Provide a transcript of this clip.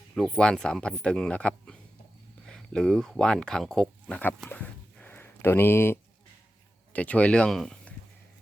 ลูกว่าน3,000ตึงนะครับ หรือว่านคางคกนะครับ ตัวนี้จะช่วยเรื่อง